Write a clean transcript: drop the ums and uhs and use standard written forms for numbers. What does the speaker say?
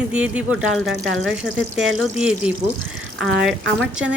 দিয়ে দিব ডালডা, ডালডার সাথে তেলও দিয়ে দিব। আর আমার চ্যানেল।